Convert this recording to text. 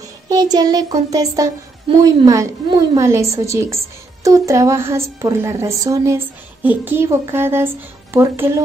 Ella le contesta: muy mal, muy mal eso, Jix. Tú trabajas por las razones equivocadas porque lo